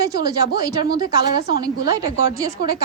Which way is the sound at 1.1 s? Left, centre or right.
Left.